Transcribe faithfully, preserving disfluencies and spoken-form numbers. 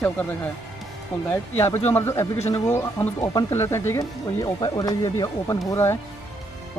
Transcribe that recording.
Save कर रखा है। ऑलराइट, यहाँ पे जो हमारा जो एप्लीकेशन है वो हम उसको ओपन कर लेते हैं, ठीक है। और ये ओपन और ये भी ओपन हो रहा है।